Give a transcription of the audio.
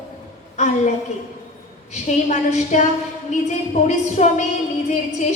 Unlucky. সেই মানুষটা নিজের পরিশ্রমে, নিজের চেষ্টা।